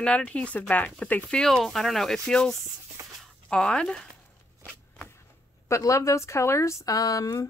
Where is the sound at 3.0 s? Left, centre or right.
Right.